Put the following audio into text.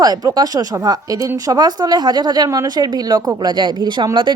হয় প্রকাশ্য সভা। এদিন সভাস্থলে হাজার হাজার মানুষের ভিড় লক্ষ্য করা যায়। ভিড় সামলাতে।